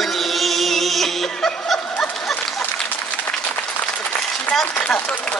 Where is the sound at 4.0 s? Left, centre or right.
Left.